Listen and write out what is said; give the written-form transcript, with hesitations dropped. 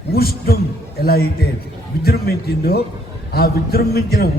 ఉష్ణం ఎలా అయితే విజృంభించిందో ఆ విజృంభించిన.